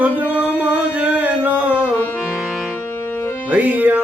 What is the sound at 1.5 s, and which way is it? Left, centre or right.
Music, right.